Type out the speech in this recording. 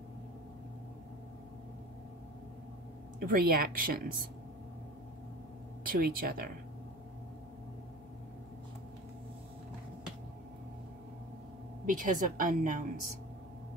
Reactions to each other because of unknowns.